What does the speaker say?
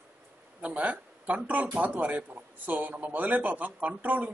நம்ம கண்ட்ரோல் பார்த்து வரைய போகிறோம். ஸோ நம்ம முதலே பார்த்தோம், கண்ட்ரோல்.